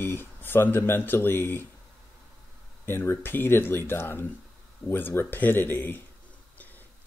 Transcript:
Fundamentally and repeatedly done with rapidity.